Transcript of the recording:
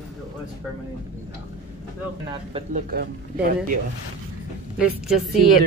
It was permanently locked. Look, not, but look, Then patio. Let's just see it.